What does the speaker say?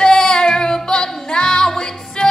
But now it's